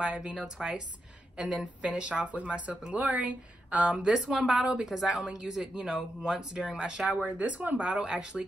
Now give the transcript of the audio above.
My Aveeno twice and then finish off with my Soap and Glory. This one bottle, because I only use it, you know, once during my shower, this one bottle actually